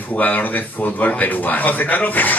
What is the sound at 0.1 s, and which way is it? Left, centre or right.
Speech, left.